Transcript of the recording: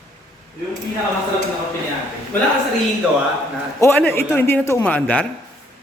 Yung pinakamasarap na kape ni ate. Wala kang sariling gawa na. Oh, ano, ito, hindi na to umaandar?